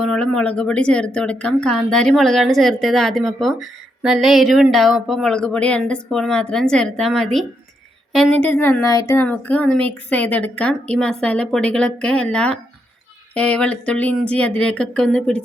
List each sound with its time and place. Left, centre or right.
0.0 s speech: centre